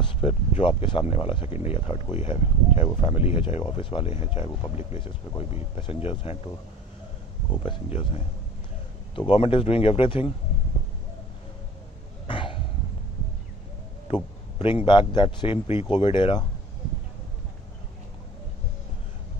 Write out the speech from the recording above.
फिर जो आपके सामने वाला सेकंड या थर्ड कोई है, चाहे वो फैमिली है, चाहे वो ऑफिस वाले हैं, चाहे वो पब्लिक प्लेसेस पे कोई भी पैसेंजर्स हैं, तो वो पैसेंजर्स हैं। तो government is doing everything to bring back that same pre-COVID era.